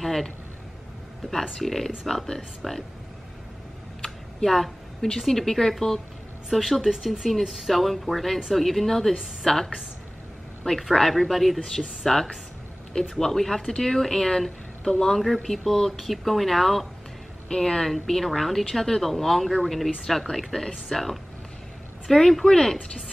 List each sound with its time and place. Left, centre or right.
0.0 s a sound: centre
1.6 s speech: centre
4.0 s a sound: centre
5.3 s a woman's voice: centre
6.8 s speech: centre
7.1 s a woman's voice: centre
12.9 s speech: left
13.3 s speech: centre
17.5 s speech: centre